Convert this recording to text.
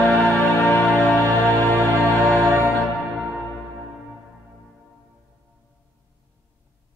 (no speech)